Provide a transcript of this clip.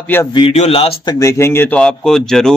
आप यह video last तक देखेंगे तो आपको जरूर।